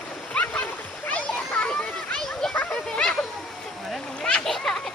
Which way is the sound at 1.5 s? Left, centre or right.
Centre.